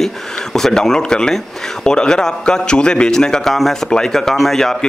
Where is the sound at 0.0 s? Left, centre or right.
Centre.